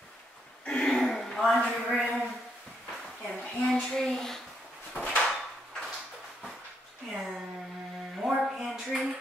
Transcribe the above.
Laundry room and pantry and more pantry.